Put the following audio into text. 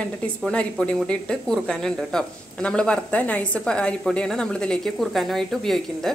2 teaspoon അരിപ്പൊടിയും കൂടി ഇട്ട് കുറുക്കാനുണ്ട് കേട്ടോ. നമ്മൾ വറുത്ത നൈസ് അരിപ്പൊടിയാണ് നമ്മളിതിലേക്ക് കുറുക്കാനായിട്ട് ഉപയോഗിക്കുന്നത്.